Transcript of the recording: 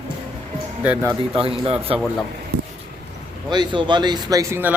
Then dito yung ilaw sa wall lamp. Okay, so bali splicing na lang.